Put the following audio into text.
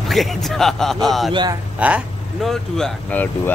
Kecot. 02. Hah? 02. 02.